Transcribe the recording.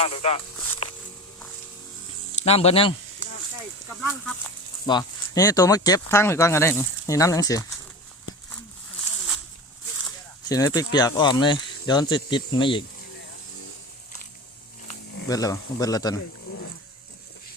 ถูกต้อง น้ำเบิดยัง ใกล้กำลังครับ บ่นี่ตัวมาเก็บทางไปก่อนก็ได้นี่นี่น้ำยังเสีย สีนี้เปียกๆอ้อมเลยเดี๋ยวมันจะติดมาอีก เบิดแล้วบ่เบิดแล้วตอนนี้